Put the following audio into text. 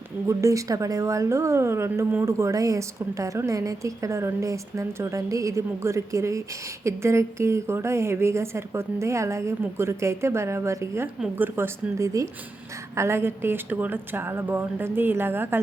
గుడ్డు ఇష్టపడే వాళ్ళు 2-3 కూడా వేసుకుంటారు. నేనైతే ఇక్కడ 2 వేస్తున్నాను చూడండి. ఇది ముగ్గురికి ఇద్దరికి కూడా హెవీగా సరిపోతుంది. అలాగే ముగ్గురికి అయితే బరాబరిగా ముగ్గురికి వస్తుంది ఇది. అలాగే టేస్ట్ కూడా చాలా బాగుంటుంది. ఇలాగా.